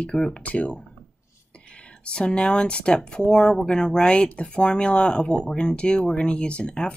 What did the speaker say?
Group 2. So now in step 4, we're going to write the formula of what we're going to do. We're going to use an F.